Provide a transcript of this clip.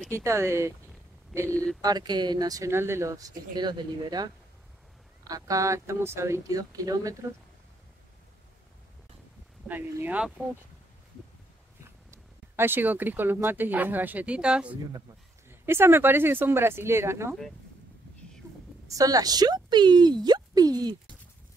Cerquita del Parque Nacional de los Esteros del Iberá. Acá estamos a 22 kilómetros. Ahí viene Apu. Ahí llegó Cris con los mates y las galletitas. Esas me parece que son brasileras, ¿no? Son las Yupi, Yupi.